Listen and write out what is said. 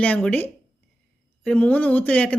എല്ലാം കൂടി ഒരു 3 ഊത്ത് കേക്ക്.